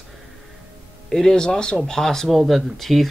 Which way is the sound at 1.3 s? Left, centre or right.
Left.